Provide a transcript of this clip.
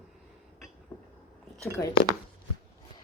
Czekajcie.